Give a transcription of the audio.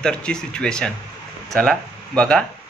नंतरची सिच्युएशन. चला बघा.